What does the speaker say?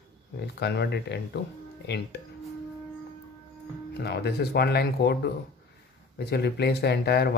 We'll convert it into int. Now this is one line code which will replace the entire